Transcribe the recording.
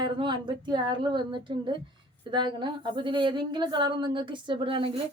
ആയിരുന്നു, 56-ൽ വന്നിട്ടുണ്ട്. ഇതാകണം. അപ്പോൾ ഇതിൽ ഏതെങ്കിലും കളർ നിങ്ങൾക്ക് ഇഷ്ടപ്പെടുകയാണെങ്കിൽ.